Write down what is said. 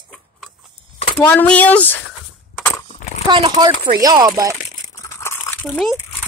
One wheels, kind of hard for y'all, but for me,